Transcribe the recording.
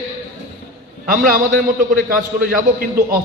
আমরা আমাদের মতো করে কাজ করে যাব, কিন্তু।